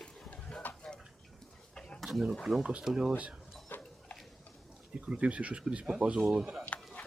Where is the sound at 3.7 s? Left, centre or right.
Left.